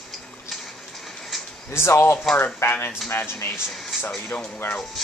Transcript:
This is all part of Batman's imagination, so you don't gotta.